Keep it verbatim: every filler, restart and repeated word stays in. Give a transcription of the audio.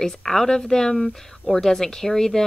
Is out of them or doesn't carry them.